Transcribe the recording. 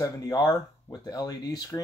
70R with the LED screen.